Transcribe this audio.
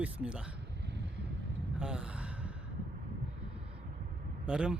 있습니다. 나름.